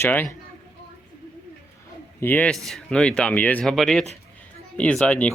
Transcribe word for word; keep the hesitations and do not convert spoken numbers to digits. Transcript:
Чай. Есть. Ну і там є габарит. І задній.